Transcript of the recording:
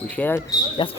Share.